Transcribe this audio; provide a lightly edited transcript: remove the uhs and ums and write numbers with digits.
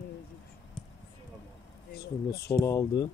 Sonra sola aldı.